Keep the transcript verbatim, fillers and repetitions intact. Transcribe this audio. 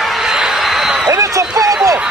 And it's a fumble.